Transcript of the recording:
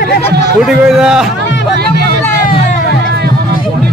ফূৰ্তি কৰি যা।